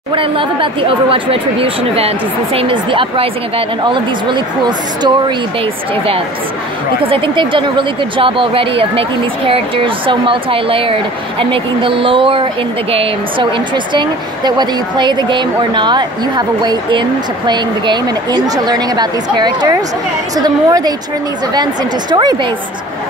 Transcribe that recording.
What I love about the Overwatch Retribution event is the same as the Uprising event and all of these really cool story-based events. Because I think they've done a really good job already of making these characters so multi-layered and making the lore in the game so interesting that whether you play the game or not, you have a way into playing the game and into learning about these characters. So the more they turn these events into story-based